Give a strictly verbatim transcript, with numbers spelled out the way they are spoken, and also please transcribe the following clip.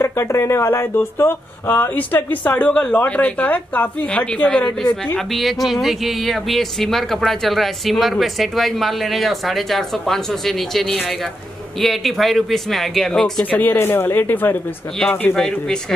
Cut रहने वाला है दोस्तों। आ, इस टाइप की साड़ियों का लॉट रहता है, काफी हट के वैरायटी रहती है। अभी ये चीज देखिए, ये अभी ये सीमर कपड़ा चल रहा है, सीमर पे सेट वाइज माल लेने जाओ साढ़े चार सौ पाँच सौ से नीचे नहीं आएगा। ये eighty five rupees में आ गया। ओके सर, ये रहने वाला eighty five rupees का, काफी रुपीज का।